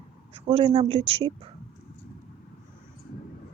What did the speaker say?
Схожий на Блючіп.